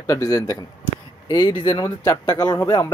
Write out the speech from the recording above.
একটা ডিজাইন দেখেন, এই ডিজাইনের মধ্যে চারটা কালার হবে। আমরা